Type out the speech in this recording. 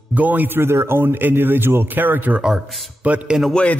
going through their own individual character arcs, but in a way.